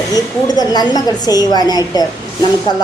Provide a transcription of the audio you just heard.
ഈ കൂടുതൽ നന്മകൾ ചെയ്യുവാനായിട്ട് നമുക്ക്.